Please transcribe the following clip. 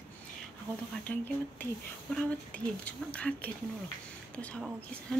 Aku tuh kadang ki wedi, ora wedi, cuma kaget ngono lho. Terus awakku ki.